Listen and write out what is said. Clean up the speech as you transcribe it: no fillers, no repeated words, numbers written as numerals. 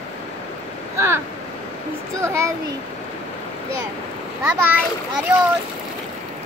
Ah, he's too heavy. There. Bye-bye. Adios.